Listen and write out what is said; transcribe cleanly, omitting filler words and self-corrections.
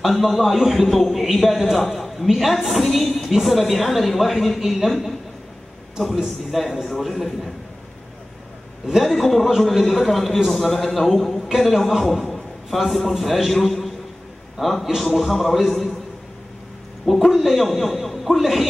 أن الله يحبط عبادة مئات السنين بسبب عمل واحد إن لم تخلص لله عز وجل في العمل. ذلكم الرجل الذي ذكر النبي صلى الله عليه وسلم أنه كان له أخ فاسق فاجر يشرب الخمر ويزني، وكل يوم كل حين.